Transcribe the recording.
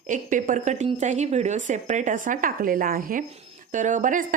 एक paper कटिंगचाही video separate असा टाकलेला आहे. तर बऱ्याच.